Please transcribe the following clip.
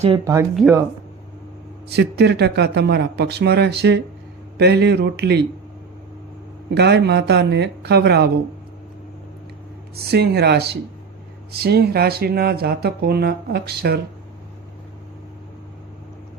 ભાગ્ય 70% તમારા પક્ષમાં રહેશે. પહેલી રોટલી ગાય માતાને ખવડાવો. સિંહ રાશિ. સિંહ રાશિના જાતકોના અક્ષર.